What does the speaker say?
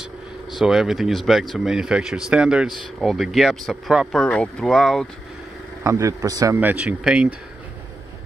So everything is back to manufactured standards. All the gaps are proper all throughout, 100% matching paint.